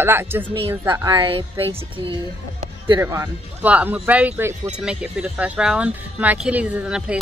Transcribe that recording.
That just means that I basically didn't run. But I'm very grateful to make it through the first round. My Achilles is in a place.